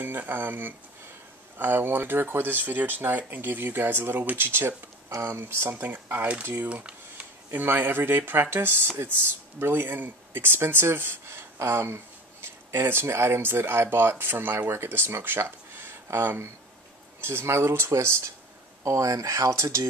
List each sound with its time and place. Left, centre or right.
0.0 s speech: right
6.7 s a sound: centre
7.5 s speech: right
18.9 s speech: right